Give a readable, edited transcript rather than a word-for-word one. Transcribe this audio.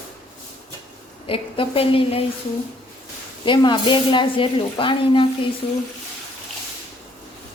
એક તપેલી લઈશું, તેમાં 2 ગ્લાસ જેટલું પાણી નાખીશું.